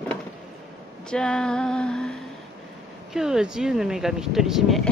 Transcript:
じゃーん。今日は自由の女神独り占め。